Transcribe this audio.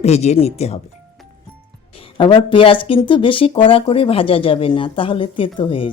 ভেজে নিতে হবে। আবার পেঁয়াজ কিন্তু বেশি কড়া করে ভাজা যাবে না, তাহলে তেতো হয়ে।